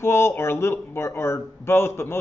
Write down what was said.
Or a little, or both, but most.